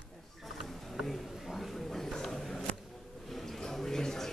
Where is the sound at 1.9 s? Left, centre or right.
Centre.